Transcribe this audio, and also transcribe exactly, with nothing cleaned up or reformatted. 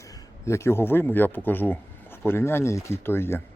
Як його вийму, я покажу в порівнянні, який той є.